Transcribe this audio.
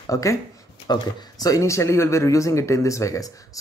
Okay, so initially you will be using it in this way, guys.